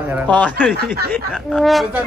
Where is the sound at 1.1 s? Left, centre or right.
Centre.